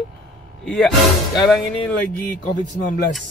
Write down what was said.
Iya, sekarang ini lagi COVID-19.